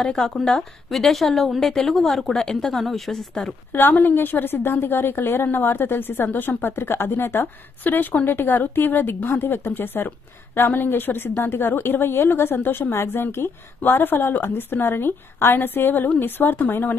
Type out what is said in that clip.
కాకుండా విదేశాల్లో ఉండే తెలుగు వారు కూడా ఎంతగానో విశ్వసిస్తారు. రామలింగేశ్వర సిద్ధాంతి గారు ఇక లేరన్న వార్త తెలిసి సంతోషం పత్రిక అధినేత సురేష్ కొండేటి గారు తీవ్ర దిగ్భ్రాంతి వ్యక్తం చేశారు. రామలింగేశ్వర సిద్ధాంతి గారు 20 ఏళ్లుగా సంతోషం మ్యాగజైన్ కి వారఫలాలు అందిస్తున్నారని, ఆయన సేవలు నిస్వార్థమైనవని.